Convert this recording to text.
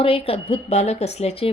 एक अद्भुत बालक असल्याचे.